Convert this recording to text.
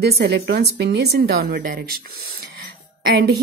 This electron spin is in downward direction. And